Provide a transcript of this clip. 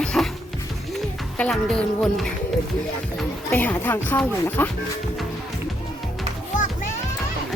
นะคะ กำลังเดินวน ไปหาทางเข้าอยู่นะคะ